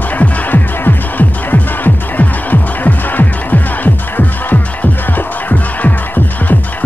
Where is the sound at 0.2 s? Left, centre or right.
Left.